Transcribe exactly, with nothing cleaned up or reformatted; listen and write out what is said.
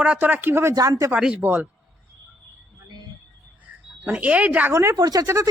ওরা তোরা কিভাবে জানতে পারিস বল? মানে এই ড্রাগনের পরিচর্যাটা তুই।